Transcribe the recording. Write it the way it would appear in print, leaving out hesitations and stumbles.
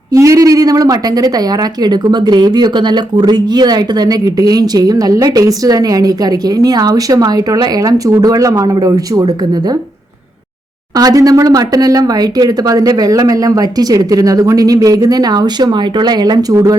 ഈ ഒരു രീതി നമ്മൾ മട്ടൻ കറി തയ്യാറാക്കി എടുക്കുമ്പോൾ ഗ്രേവിയൊക്കെ നല്ല കുറുകിയതായിട്ട് തന്നെ കിട്ടുകയും ചെയ്യും. നല്ല ടേസ്റ്റ് തന്നെയാണ് ഈ കറിക്ക്. ഇനി ആവശ്യമായിട്ടുള്ള ഇളം ചൂടുവെള്ളമാണ് ഇവിടെ ഒഴിച്ചു കൊടുക്കുന്നത്. ആദ്യം നമ്മൾ മട്ടനെല്ലാം വഴറ്റിയെടുത്തപ്പോൾ അതിന്റെ വെള്ളമെല്ലാം വറ്റിച്ചെടുത്തിരുന്നു. അതുകൊണ്ട് ഇനി വേകുന്നതിന് ആവശ്യമായിട്ടുള്ള ഇളം ചൂടുവെള്ളം.